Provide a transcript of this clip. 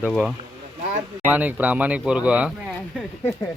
प्रामाणिक प्रामाणिक पोरगो हा.